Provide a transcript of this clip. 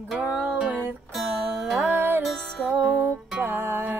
Girl with kaleidoscope eyes.